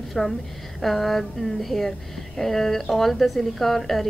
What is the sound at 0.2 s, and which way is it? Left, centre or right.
A woman's voice, centre.